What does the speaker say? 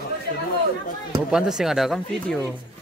Oh, pantas seng ada akang video.